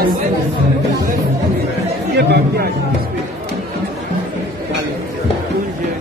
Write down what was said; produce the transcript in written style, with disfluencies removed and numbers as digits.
Oúnjẹ.